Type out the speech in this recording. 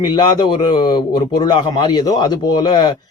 இல்லாத ஒரு பொருளாக மாறியதோ அதுபோல.